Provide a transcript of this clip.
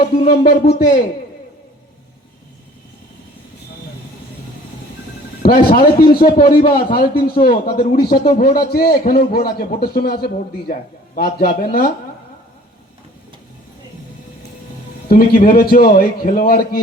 2 নম্বর বুথে প্রায় 350 পরিবার, 350, তাদের উড়িষ্যাতেও ভোট আছে, এখানেও ভোট আছে। ভোটের সময় আসে, ভোট দিয়ে যায়, বাদ যাবে না। তুমি কি ভেবেছো এই খেলোয়াড় কি?